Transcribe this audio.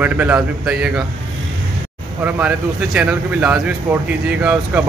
Comment में लाजमी बताइएगा। और हमारे दूसरे चैनल को भी लाजमी सपोर्ट कीजिएगा, उसका।